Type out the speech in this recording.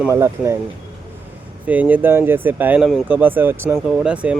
మళ్ళీ అట్లనే అయింది. సో ఏం చేద్దామని చేసి పైన ఇంకో బస్సు వచ్చినాక కూడా సేమ్.